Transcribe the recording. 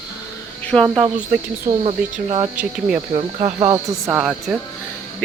Şu anda havuzda kimse olmadığı için rahat çekim yapıyorum. Kahvaltı saati.